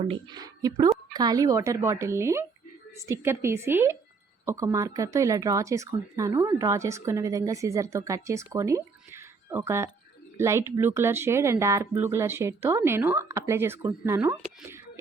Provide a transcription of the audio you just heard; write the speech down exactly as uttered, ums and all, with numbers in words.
ఇప్పుడు ఖాళీ వాటర్ బాటిల్ని స్టిక్కర్ తీసి ఒక మార్కర్తో ఇలా డ్రా చేసుకుంటున్నాను. డ్రా చేసుకున్న విధంగా సిజర్తో కట్ చేసుకొని ఒక light blue colour shade and dark blue colour షేడ్తో నేను అప్లై చేసుకుంటున్నాను.